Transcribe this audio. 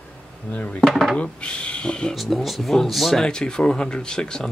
There we go. Whoops. That's the full set. 180, 400, 600.